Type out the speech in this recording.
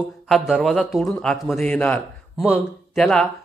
हा दरवाजा तोडून आतमध्ये येणार. मग त्याला.